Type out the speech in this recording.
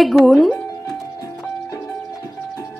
বেগুন।